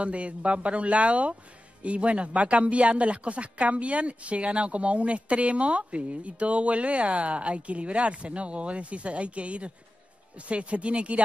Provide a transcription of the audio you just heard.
Donde van para un lado y bueno, va cambiando, las cosas cambian, llegan a como a un extremo y todo vuelve a equilibrarse, ¿no? Vos decís, hay que ir, se tiene que ir.